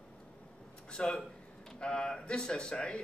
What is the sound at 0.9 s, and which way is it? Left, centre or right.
Speech, centre.